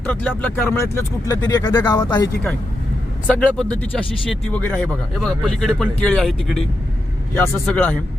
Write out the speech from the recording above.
महाराष्ट्रातल्या आपल्या करमाळ्यातल्याच कुठल्या तरी एखाद्या गावात आहे की काय, सगळ्या पद्धतीची अशी शेती वगैरे आहे बघा. हे बघा, पलीकडे पण केळी आहे तिकडे, हे असं सगळं आहे.